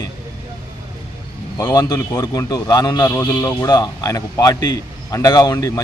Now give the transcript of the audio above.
భగవంతుని కోరుకుంటూ రానున్న రోజుల్లో కూడా ఆయనకు పార్టీ అండగా ఉండి.